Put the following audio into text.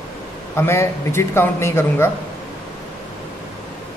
अब मैं digit count नहीं करूँगा।